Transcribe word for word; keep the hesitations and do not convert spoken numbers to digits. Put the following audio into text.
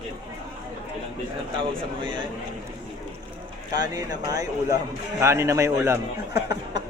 Anong tawag sa mga yan? Kanin na may ulam. Kanin na may ulam.